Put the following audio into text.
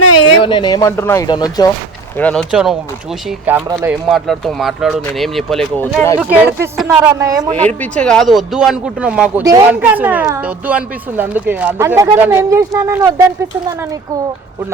అయ్యో, నేను ఏమంటున్నా, ఇక్కడ నుంచో, ఇక్కడ నుంచో, నువ్వు చూసి కెమెరాలో ఏం మాట్లాడుతావు మాట్లాడు, నేనేం చెప్పలేకపోతున్నా. ఎందుకు ఏడిపిస్తున్నారు అన్న? ఏమున్నా ఏడిపించే కాదు, వద్దు అనుకుంటున్నాం, మాకు వద్దు అనిపిస్తుంది, వద్దు అనిపిస్తుంది, అందుకే. అంతకన్నా ఏం చేసినా నన్ను వద్దనిపిస్తుంది అన్న నీకు? ఇప్పుడు.